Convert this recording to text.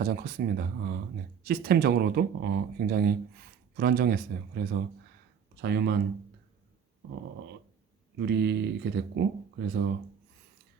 가장 컸습니다. 네. 시스템적으로도 굉장히 불안정했어요. 그래서 자유만 누리게 됐고, 그래서.